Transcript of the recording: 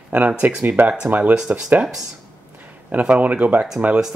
And it takes me back to my list of steps. And if I want to go back to my list